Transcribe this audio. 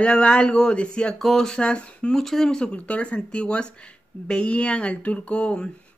Hablaba algo, decía cosas. Muchas de mis suscriptoras antiguas veían al turco.